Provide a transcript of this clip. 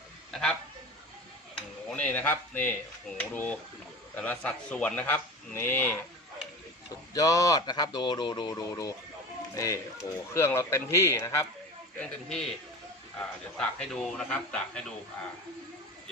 นะครับ โอ้โหนี่นะครับ นี่โอ้โหดูแต่ละสัดส่วนนะครับ นี่ สุดยอดนะครับ ดูดูดูดูดู นี่โอ้โหเครื่องเราเต็มที่นะครับ เครื่องเต็มที่ เดี๋ยวตักให้ดูนะครับตักให้ดู